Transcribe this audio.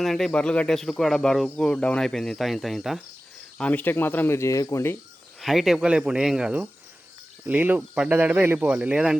ఏంటంటే ఈ బర్రెలు కట్టేసుడుకు ఆడ బరువుకు డౌన్ అయిపోయింది ఇంత ఇంత ఇంత. ఆ మిస్టేక్ మాత్రం మీరు చేయకండి. హైట్ ఎక్కువ లేకుండా ఏం కాదు, నీళ్ళు పడ్డదడవే వెళ్ళిపోవాలి. లేదంటే.